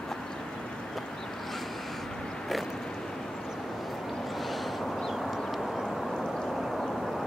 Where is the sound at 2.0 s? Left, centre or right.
Centre.